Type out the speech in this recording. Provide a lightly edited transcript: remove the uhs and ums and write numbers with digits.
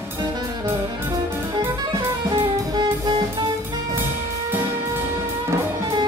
(no speech)